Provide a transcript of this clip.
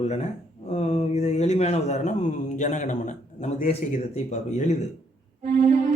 உள்ளன. இது எளிமையான உதாரணம் ஜனகணமன. நம்ம தேசிய கீதத்தை பார்ப்போம், எளிது.